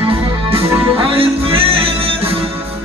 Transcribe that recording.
How you feeling?